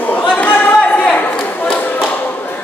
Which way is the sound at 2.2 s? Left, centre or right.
Left.